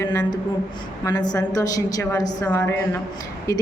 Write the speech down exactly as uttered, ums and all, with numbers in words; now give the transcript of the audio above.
ఉన్నందుకు మనం సంతోషించవలసిన వారై ఉన్నాం. ఇది.